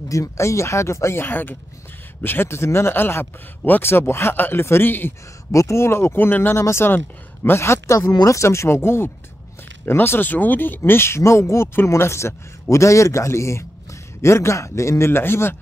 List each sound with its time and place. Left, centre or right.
0.1 s a man's voice: left
5.5 s a man's voice: left